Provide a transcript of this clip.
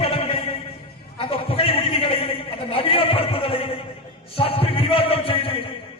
அந்த புகை உத்திகளை, அந்த நவீனப்படுத்துதலை சற்று விரிவாக்கம் செய்து.